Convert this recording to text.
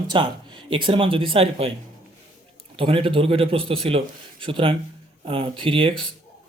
4, এক্সের মান যদি 4 পাই, তখন এটা দৈর্ঘ্য, এটা প্রস্থ ছিল, সুতরাং 3x।